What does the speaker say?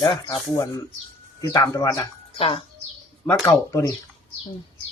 เด้อถ้าผู้อันที่ตามตลอดนะ ค่ะ มาเก่าตัวนี้